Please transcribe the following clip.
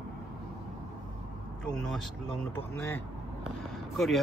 All nice along the bottom there. Got the